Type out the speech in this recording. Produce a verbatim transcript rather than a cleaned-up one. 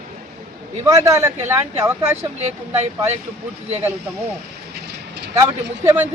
వివాదాలకు ఎలాంటి అవకాశం లేకుండా ఈ ప్రాజెక్టులు పూర్తి చేయగలుగుతాము. కాబట్టి ముఖ్యమంత్రి.